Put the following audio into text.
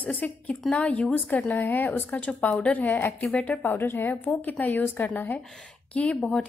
उसे कितना यूज़ करना है, उसका जो पाउडर है, एक्टिवेटर पाउडर है, वो कितना यूज़ करना है, ये बहुत।